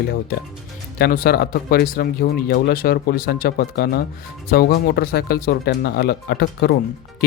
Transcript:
होत्या. त्यानुसार अथक परिश्रम घेऊन येवला शहर पोलिसांच्या पथकानं चौघा मोटरसायकल चोरट्यांना अटक करून.